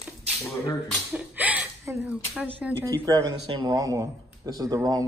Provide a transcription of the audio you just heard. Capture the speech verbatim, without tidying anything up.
It hurt you. I know. I was gonna You keep grabbing the same wrong one. This is the wrong